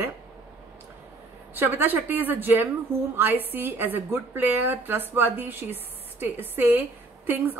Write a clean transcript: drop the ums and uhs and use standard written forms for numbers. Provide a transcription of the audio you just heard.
Shamita Shetty is a gem whom I see as a good player, trustworthy. She say things.